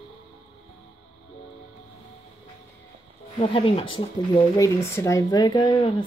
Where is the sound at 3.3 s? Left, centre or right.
Left.